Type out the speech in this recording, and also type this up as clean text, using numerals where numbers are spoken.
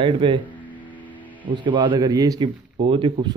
Side पे। उसके बाद अगर ये इसकी बहुत ही खूबसूरत।